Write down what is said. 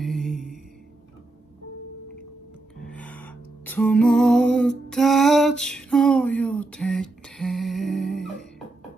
友達の予定。